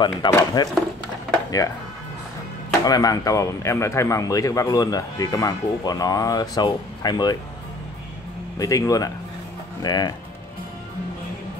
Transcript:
Phần tạp bỏng hết. Yeah. Con này màng tạp bỏng em đã thay màng mới cho các bác luôn rồi, vì cái màng cũ của nó xấu, thay mới, mới tinh luôn ạ. Đấy.